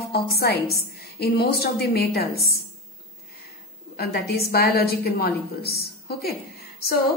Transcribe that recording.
Oxides in most of the metals, that is biological molecules. Okay, so